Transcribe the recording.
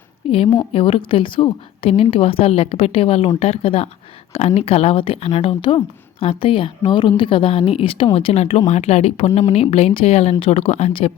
ఏమో ఎవరికి తెలుసు, తిన్నింటి వాసాలు లెక్క పెట్టే వాళ్ళు ఉంటారు కదా అని కళావతి అనడంతో, అత్తయ్య నోరుంది కదా అని ఇష్టం వచ్చినట్లు మాట్లాడి పున్నమిని బ్లేమ్ చేయాలని చూడకు అని చెప్పి.